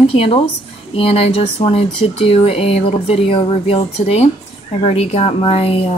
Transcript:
Candles, and I just wanted to do a little video reveal today. I've already got my